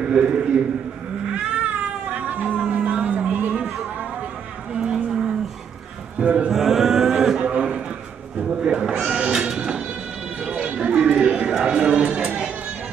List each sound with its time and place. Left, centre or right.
0.1 s a man's voice: centre
1.3 s cat: right
4.7 s a sound: centre
6.1 s chant: right
6.5 s chant: centre
7.4 s a sound: right
8.6 s bleat: centre
9.0 s sheep: centre
9.5 s a sound: centre